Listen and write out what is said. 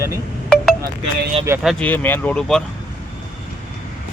અને અત્યારે અહીંયા બેઠા છીએ મેન રોડ ઉપર.